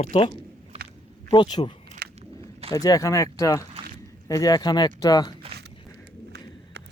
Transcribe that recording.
তো প্রচুর। এই যে এখানে একটা, এই যে এখানে একটা।